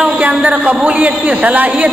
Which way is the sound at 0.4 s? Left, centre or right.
Right.